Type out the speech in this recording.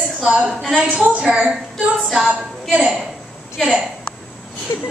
Club, and I told her, don't stop, get it, get it.